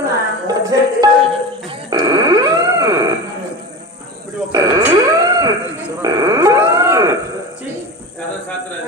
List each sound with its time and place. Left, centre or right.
0.0 s music: centre
1.7 s a sound: centre
4.5 s cattle: centre